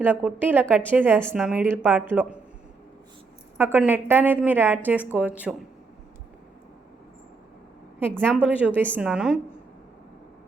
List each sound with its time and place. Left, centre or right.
0.0 s a woman's voice: centre
3.6 s a woman's voice: centre
8.1 s a woman's voice: centre